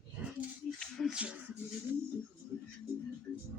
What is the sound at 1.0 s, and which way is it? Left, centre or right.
Music, centre.